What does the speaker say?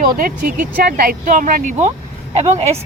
ওদের চিকিৎসার দায়িত্ব আমরা নিব এবং।